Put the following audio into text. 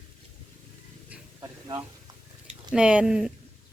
ไปพี่น้อง แลน